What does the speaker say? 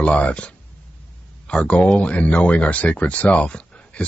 Lives. Our goal in knowing our sacred self is